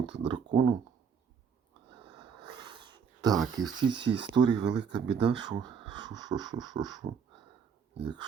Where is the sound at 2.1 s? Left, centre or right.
Centre.